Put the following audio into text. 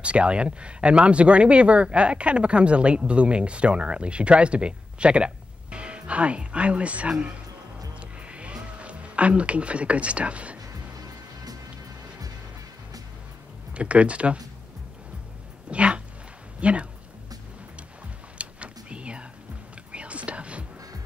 Rapscallion, and Mom Sigourney Weaver kind of becomes a late-blooming stoner, at least she tries to be. Check it out. Hi, I'm looking for the good stuff. The good stuff? Yeah, you know, the real stuff.